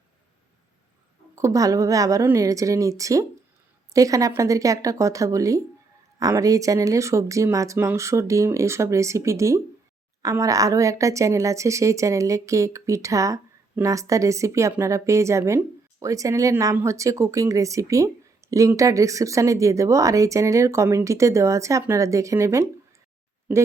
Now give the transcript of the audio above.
খুব ভালোভাবে আবারও নেড়ে চেড়ে নিচ্ছি। তো এখানে আপনাদেরকে একটা কথা বলি, আমার এই চ্যানেলে সবজি, মাছ, মাংস, ডিম এসব রেসিপি দিই। আমার আরও একটা চ্যানেল আছে, সেই চ্যানেলে কেক, পিঠা, নাস্তা রেসিপি আপনারা পেয়ে যাবেন। ওই চ্যানেলের নাম হচ্ছে কুকিং রেসিপি। লিঙ্কটা ডিসক্রিপশানে দিয়ে দেবো, আর এই চ্যানেলের কমিউনিটিতে দেওয়া আছে, আপনারা দেখে নেবেন।